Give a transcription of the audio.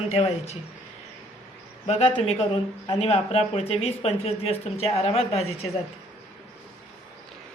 ठेवायची. बघा तुम्ही करून आणि वापरा. पुढचे 20-25 दिवस तुमच्या आरामात भाजीचे जाते.